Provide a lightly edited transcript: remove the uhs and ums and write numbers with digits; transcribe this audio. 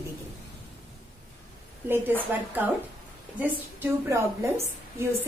Degree. Let us work out just two problems using